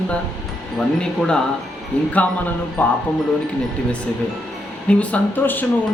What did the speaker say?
ఇవన్నీ కూడా ఇంకా మనను పాపములోనికి నెట్టివేసేవే. నీవు సంతోషము.